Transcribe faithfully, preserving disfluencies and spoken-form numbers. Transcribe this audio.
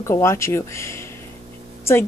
Watch you. It's like.